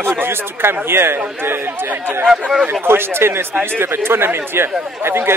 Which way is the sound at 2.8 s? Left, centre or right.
Right.